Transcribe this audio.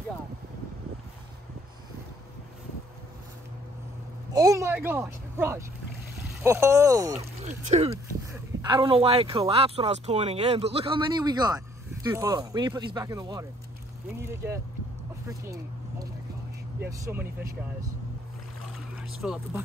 Got. Oh my gosh, Raj. Oh, dude. I don't know why it collapsed when I was pulling it in, but look how many we got. Dude, hold on. We need to put these back in the water. We need to get a freaking, oh my gosh. We have so many fish, guys. Just fill up the bucket.